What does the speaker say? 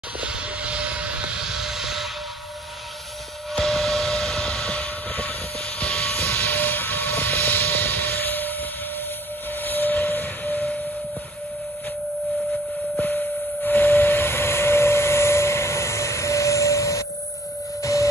(no speech)